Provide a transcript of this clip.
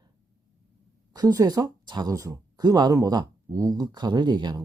큰 수에서 작은 수로. 그 말은 뭐다? 우극한을 얘기하는.